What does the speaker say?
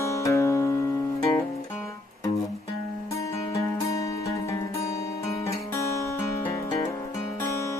(no speech)